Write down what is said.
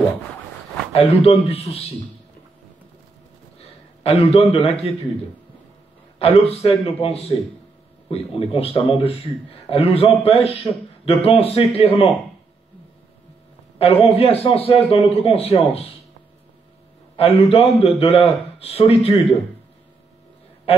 Elle nous donne du souci. Elle nous donne de l'inquiétude. Elle obsède nos pensées. Oui, on est constamment dessus. Elle nous empêche de penser clairement. Elle revient sans cesse dans notre conscience. Elle nous donne de la solitude.